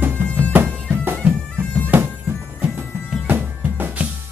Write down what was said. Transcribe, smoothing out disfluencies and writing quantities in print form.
(no speech)